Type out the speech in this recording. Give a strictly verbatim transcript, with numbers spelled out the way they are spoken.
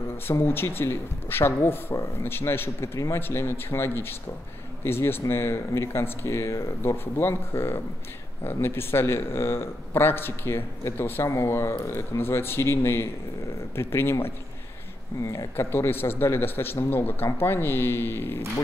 Самоучитель шагов начинающего предпринимателя, именно технологического. Это известные американские Дорф и Бланк написали практики этого самого, это называется серийный предприниматель, которые создали достаточно много компаний.